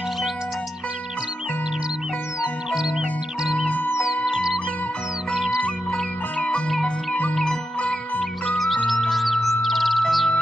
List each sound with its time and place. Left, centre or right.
4.3 s music: centre
5.3 s music: centre
6.7 s music: centre
8.5 s music: centre